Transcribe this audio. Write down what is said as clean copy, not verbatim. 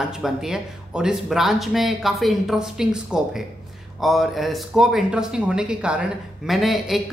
branch बनती है और इस ब्रांच में काफ़ी इंटरेस्टिंग स्कोप है और स्कोप इंटरेस्टिंग होने के कारण मैंने एक